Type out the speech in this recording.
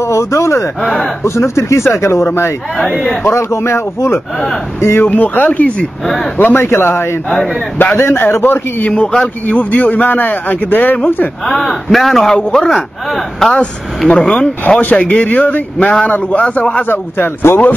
Oo dawlada us naftirkiisa kala waramaayay qoraalka oo meeha ufuula iyo muuqaalkiisii lamay kala ahaayeen. Bacdeen airboorkii iyo muuqaalkii iyo wafdiyo imaanaya aan ka dayay mogta meehana waxaa ugu qornaa aas marxuun xooshaa geeriyooday, meehana lagu aasa, waxaasaa ugu taalay. War.